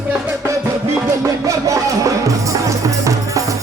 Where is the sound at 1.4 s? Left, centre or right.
Right.